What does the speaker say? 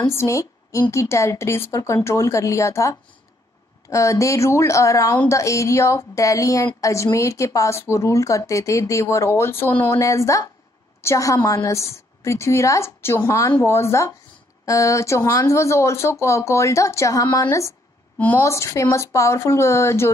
ने इनकी टेरिटरीज पर कंट्रोल कर लिया था। They ruled around the area of Delhi and Ajmer के पास वो रूल करते थे। They were also known as the Chahamanas. Prithviraj Chauhan was also called the Chahamanas. Most famous powerful जो